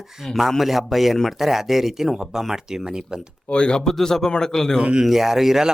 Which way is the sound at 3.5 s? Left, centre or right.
Left.